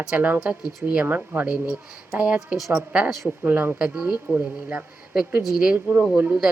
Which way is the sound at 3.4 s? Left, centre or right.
Right.